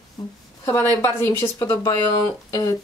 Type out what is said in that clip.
Chyba najbardziej mi się spodobają.